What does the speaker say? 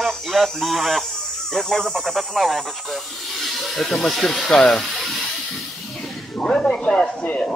И отливов. Здесь можно покататься на лодочках. Это мастерская. В этой части.